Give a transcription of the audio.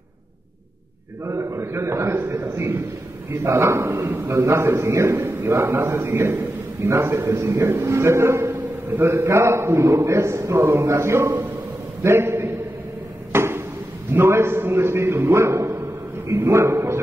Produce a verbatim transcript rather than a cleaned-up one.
Entonces la conexión de Adán es, es así. Aquí está Adán, entonces nace el siguiente, y va, nace el siguiente, y nace el siguiente, etcétera. Entonces cada uno es prolongación de este. No es un espíritu nuevo y nuevo por